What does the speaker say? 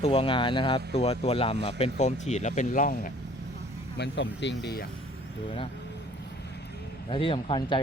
ตัวงานนะครับ ตัวลำอ่ะเป็นโฟมฉีดแล้วเป็นร่องอ่ะ มันสมจริงดีอ่ะดูนะ และที่สำคัญใจ